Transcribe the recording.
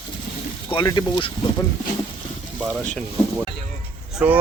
Quality बघू शकतो आपण, 1290. सो.